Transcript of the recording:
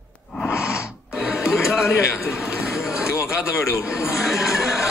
Intaa aniga. Dee waan kaa daba idhi.